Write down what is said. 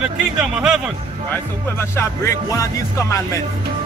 The kingdom of heaven. Right, so whoever shall break one of these commandments,